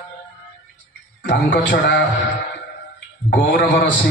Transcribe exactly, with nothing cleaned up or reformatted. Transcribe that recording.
ତାଙ୍କ ଛଡ଼ା ଗୌରବର।